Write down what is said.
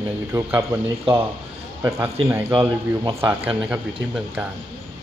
ใน YouTube ครับวันนี้ก็ไปพักที่ไหนก็รีวิวมาฝากกันนะครับ อยู่ที่เมืองกาญ